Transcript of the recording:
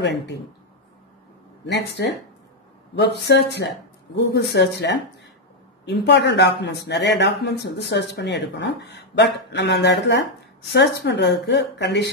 Venting. Next web சர்ச்சில், Google சர்ச்சில் important documents, நிறைய டாக்குமெண்ட்ஸ் வந்து சர்ச் பண்ணி எடுக்கணும். பட் நம்ம அந்த இடத்துல சர்ச் பண்ணுறதுக்கு கண்டிஷன்.